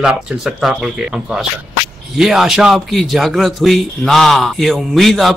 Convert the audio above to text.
चल सकता बोल के हमको आशा है। ये आशा आपकी जागृत हुई ना, ये उम्मीद।